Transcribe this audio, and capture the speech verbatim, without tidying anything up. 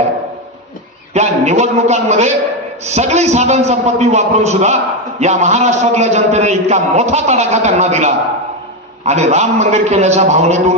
त्या निवडणुकांमध्ये सगळी साधन संपत्ती वापरून सुद्धा या महाराष्ट्रातल्या जनतेने इतका मोठा तडाखा त्यांना दिला आणि राम मंदिर केल्याच्या भावनेतून.